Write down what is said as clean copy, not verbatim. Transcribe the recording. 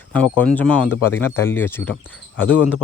நம்ம கொஞ்சமாக வந்து பார்த்திங்கன்னா தள்ளி வச்சுக்கிட்டோம். அது வந்து.